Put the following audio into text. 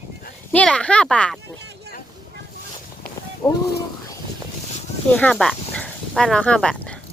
นี่แหละ5 บาท โอ้ยนี่5 บาท บ้านเรา5 บาท